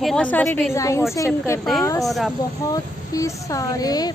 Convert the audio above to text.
बहुत सारे डिजाइन हैं इनके पास और आप बहुत ही सारे।